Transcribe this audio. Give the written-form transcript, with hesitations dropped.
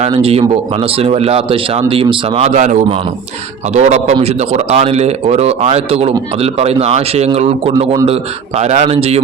ചെയ്യുമ്പോൾ മനസ്സിന് വല്ലാത്ത ശാന്തിയും സമാധാനവുമാണ്. അതോടൊപ്പം വിശുദ്ധ ഖുർആനിലെ ഓരോ ആയത്തുകളും അതിൽ പറയുന്ന ആശയങ്ങൾ ഉൾക്കൊണ്ടുകൊണ്ട് പാരായണം ചെയ്യുമ്പോൾ.